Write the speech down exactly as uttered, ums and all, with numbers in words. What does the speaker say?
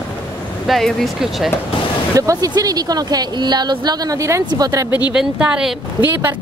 Beh, il rischio c'è. Le opposizioni dicono che il, lo slogan di Renzi potrebbe diventare via i partiti.